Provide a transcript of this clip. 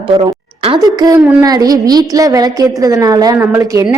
போகிறோம். அதுக்கு முன்னாடி வீட்டில் விளக்கேற்றுறதுனால நம்மளுக்கு என்ன